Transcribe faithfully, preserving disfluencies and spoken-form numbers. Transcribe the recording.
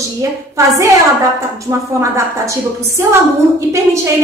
Fazer ela adaptar de uma forma adaptativa para o seu aluno e permitir a ele